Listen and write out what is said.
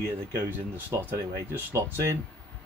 that goes in the slot anyway. It just slots in.